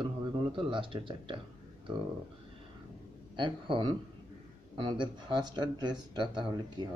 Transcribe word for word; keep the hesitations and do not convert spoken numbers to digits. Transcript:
হবে মূলত লাস্টের চারটা। তো এখন আমাদের ফার্স্ট অ্যাড্রেসটা তাহলে কি হবে?